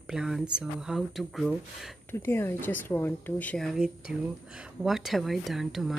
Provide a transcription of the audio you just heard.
Plants or how to grow. Today I just want to share with you what have I done to my